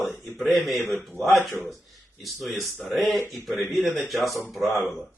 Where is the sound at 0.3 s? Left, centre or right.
Centre.